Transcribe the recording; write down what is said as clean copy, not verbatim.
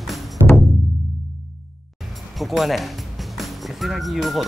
ここはね、せせらぎ遊歩道。